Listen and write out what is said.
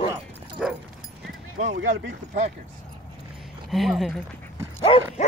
Come on, we got to beat the Packers. Come on.